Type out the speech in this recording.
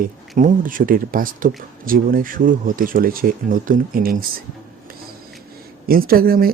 মৌর জুটির বাস্তব জীবনে শুরু হতে চলেছে নতুন ইনিংস। ইনস্টাগ্রামে।